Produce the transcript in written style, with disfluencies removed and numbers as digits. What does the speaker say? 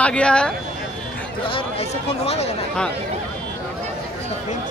आ गया है। ऐसे फोन घुमा देगा ना। हाँ।